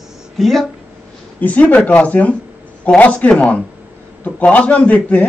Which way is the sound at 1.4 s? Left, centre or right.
Left.